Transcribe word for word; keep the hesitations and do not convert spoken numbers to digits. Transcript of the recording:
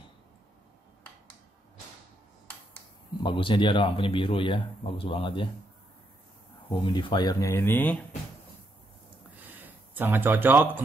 Bagusnya dia ada lampunya biru ya, bagus banget ya. Humidifiernya ini sangat cocok.